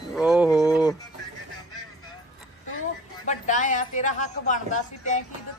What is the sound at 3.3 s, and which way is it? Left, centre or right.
Speech, left.